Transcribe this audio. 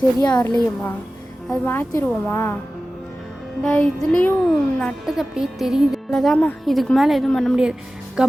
சரியாக வரலையேம்மா, அது மாற்றிடுவோமா? இந்த இதுலேயும் நட்டது அப்படியே தெரியுது. அவ்வளோதாம்மா, இதுக்கு மேலே எதுவும் பண்ண முடியாது.